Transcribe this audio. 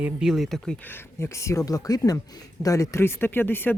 Білий такий, як сіро-блакитним. Далі 350.